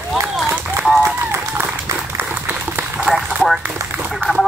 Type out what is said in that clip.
Sex work needs to be decriminalized.